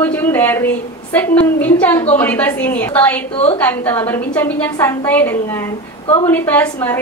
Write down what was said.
Ujung dari segmen Bincang Komunitas ini. Setelah itu kami telah berbincang-bincang santai dengan komunitas.